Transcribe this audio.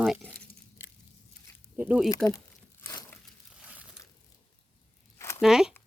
เดี๋ยวดูอีกกัน ไหน